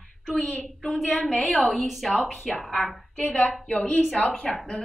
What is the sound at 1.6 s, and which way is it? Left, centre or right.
Speech, centre.